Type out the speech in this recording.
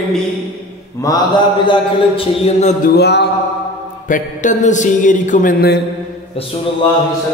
വേണ്ടി മാതാപിതാക്കൾ ചെയ്യുന്ന ദുആ പെട്ടെന്ന് സ്വീകരിക്കുമെന്ന് റസൂലുള്ളാഹി.